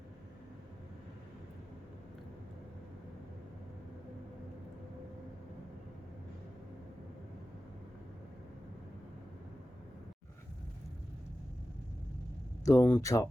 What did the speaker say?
36။